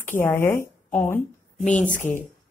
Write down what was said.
किया है on main scale.